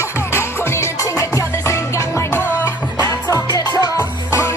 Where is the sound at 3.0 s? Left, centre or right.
Left.